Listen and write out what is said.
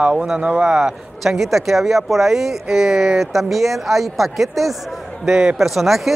Una nueva changuita que había por ahí. También hay paquetes de personajes.